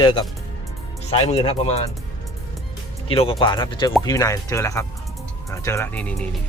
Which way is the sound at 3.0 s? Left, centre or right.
Left.